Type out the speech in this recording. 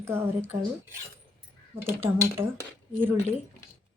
ಅವರೆಕಾಳು ಮತ್ತು ಟೊಮೊಟೊ, ಈರುಳ್ಳಿ.